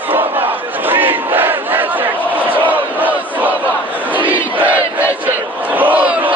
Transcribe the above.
Słowa w internecie! Wolność słowa w internecie!